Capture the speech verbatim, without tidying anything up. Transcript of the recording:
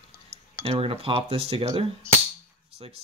And we're gonna pop this together, just like